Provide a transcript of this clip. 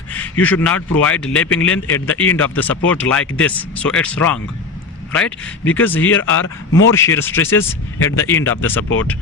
You should not provide lapping length at the end of the support like this. So it's wrong, right? Because here are more shear stresses at the end of the support.